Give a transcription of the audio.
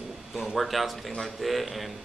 Doing workouts and things like that, and